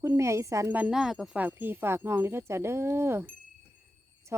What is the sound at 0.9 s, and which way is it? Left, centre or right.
Speech, centre.